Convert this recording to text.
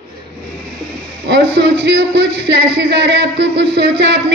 और सोच रही हो, कुछ फ्लैशेस आ रहे हैं आपको, कुछ सोचा आपने?